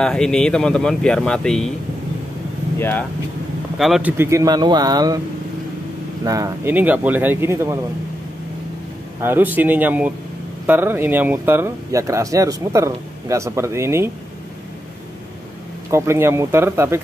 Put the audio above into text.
Nah, ini teman-teman biar mati ya. Kalau dibikin manual, nah ini nggak boleh kayak gini teman-teman. Harus sininya muter, ini yang muter, ya kerasnya harus muter. Nggak seperti ini, koplingnya muter tapi.